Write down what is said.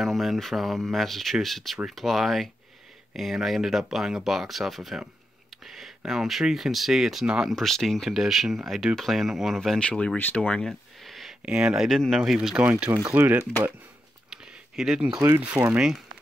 Gentleman from Massachusetts reply, and I ended up buying a box off of him. Now, I'm sure you can see it's not in pristine condition. I do plan on eventually restoring it, and I didn't know he was going to include it, but he did include for me.